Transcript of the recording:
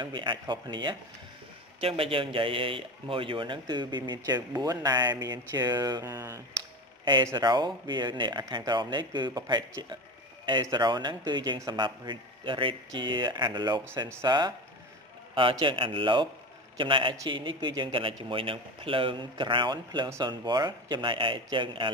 វាអាចខុសគ្នា។អញ្ចឹងបើយើងនិយាយ module ហ្នឹងគឺវាមានជើង4ដែលមានជើង A0 វានេះខាងក្រោមនេះគឺប្រភេទ A0 ហ្នឹងគឺយើងសម្រាប់ read ជា analog sensor ជើង analog។ ចំណែកឯ G នេះគឺយើង connect ជាមួយនឹងភ្លើង ground ភ្លើង0 volt។ ចំណែកឯជើង